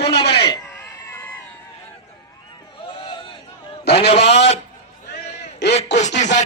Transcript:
Number आहे. धन्यवाद. एक कुस्तीसाठी.